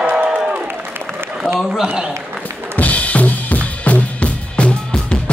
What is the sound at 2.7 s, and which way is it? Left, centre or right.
Drum kit, left.